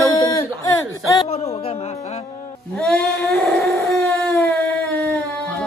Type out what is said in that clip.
收东西老是收，抱着我干嘛啊？好了。